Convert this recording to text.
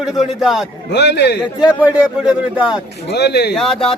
दोन्ही दात. भले. त्याचे पडे पडे दोन्ही दात. भले. या दात.